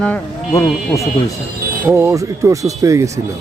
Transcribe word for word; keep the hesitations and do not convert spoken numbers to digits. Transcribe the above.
গরুর ওষুধ হয়েছে। ও একটু অসুস্থ হয়ে গেছিল।